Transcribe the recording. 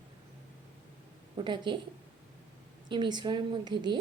ওটাকে এই মিশ্রণের মধ্যে দিয়ে।